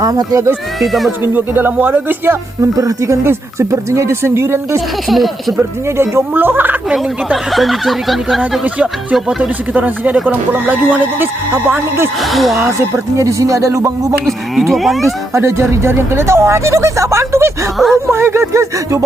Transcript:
Amat ya guys. Kita masukin juga ke dalam wadah guys ya. Memperhatikan guys, sepertinya dia sendirian guys. Sepertinya dia jomblo. Mending kita lanjut cari ikan-ikan aja guys ya. Siapa tahu di sekitaran sini ada kolam-kolam lagi. Wah, lihat guys, apaan nih guys? Wah, sepertinya di sini ada lubang-lubang guys. Itu apaan guys? Ada jari-jari yang kelihatan. Wah, itu guys, apaan tuh guys? Oh my god guys. Coba.